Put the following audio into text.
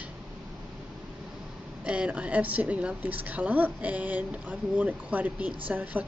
And I absolutely love this colour, and I've worn it quite a bit, so if I